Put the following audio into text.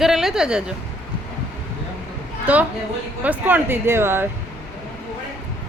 ઘરે લેતા જાજો. તો બસ કોણ તી દેવા આવે?